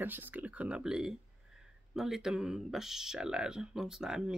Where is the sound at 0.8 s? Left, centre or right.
Centre.